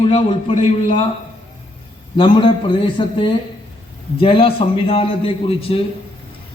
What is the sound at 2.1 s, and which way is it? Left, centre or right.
A man's voice, centre.